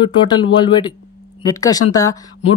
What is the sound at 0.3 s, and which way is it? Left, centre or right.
Speech, centre.